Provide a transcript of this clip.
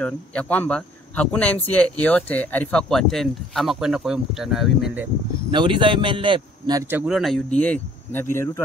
Ya kwamba hakuna MCA yeyote alifaa kuattend ama kwenda kwa hiyo mkutano ya Women Rep. Nauliza Women Rep na alichaguliwa na UDA na vile Ruto.